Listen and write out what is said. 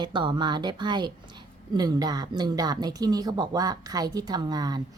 ต่อมาได้ไพ่ หนึ่งดาบหนึ่งดาบในที่นี้เขาบอกว่าใครที่ทำงาน